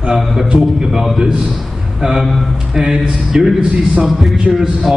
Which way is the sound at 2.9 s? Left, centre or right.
Centre.